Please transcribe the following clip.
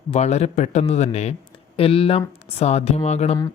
വളരെ പെട്ടെന്ന് തന്നെ എല്ലാം സാധ്യമാകണം.